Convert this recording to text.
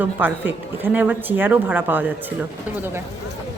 Perfect. এখানে আবার চেয়ারও ভাড়া পাওয়া যাচ্ছিল। তোকে।